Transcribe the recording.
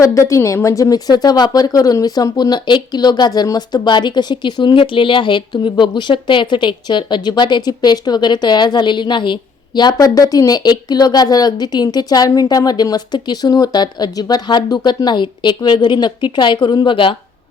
पद्धतीने म्हणजे मिक्सरचा वापर करून मी संपूर्ण 1 किलो गाजर मस्त बारीक असे किसून घेतलेले आहेत. तुम्ही बघू शकता याचं टेक्स्चर, अजिबात याची पेस्ट वगैरे तयार झालेली नाही. या पद्धतीने 1 किलो गाजर अगदी 3 ते 4 मिनिटांमध्ये मस्त किसून होतात, अजिबात हात दुखत नाहीत. एक वेळ घरी नक्की ट्राय करून बघा.